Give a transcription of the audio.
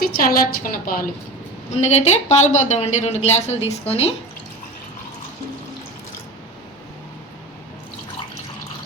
చల్లార్చుకున్న పాలు. ముందుగైతే పాలు పోద్దామండి, 2 గ్లాసులు తీసుకొని.